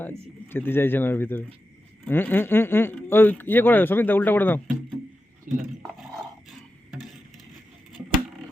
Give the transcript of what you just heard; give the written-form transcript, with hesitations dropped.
যেতে চাইছে না ওর ভিতরে। হুম হুম হুম হুম ওই ইয়ে করে সমিত দা, উল্টা করে দাও।